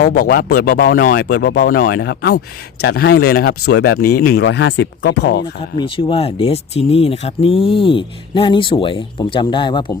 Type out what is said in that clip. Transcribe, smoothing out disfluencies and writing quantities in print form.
บอกว่าเปิดเบาๆหน่อย เปิดเบาๆหน่อยนะครับ เอ้าจัดให้เลยนะครับ สวยแบบนี้ 150 ก็พอนะครับ มีชื่อว่า Destiny นะครับ นี่หน้านี้สวย ผมจำได้ว่าผม